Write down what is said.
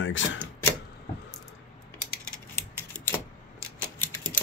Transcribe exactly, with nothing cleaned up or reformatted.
Mags.